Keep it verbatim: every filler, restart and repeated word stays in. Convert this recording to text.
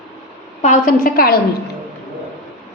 पाव चमचा काळं मीठ.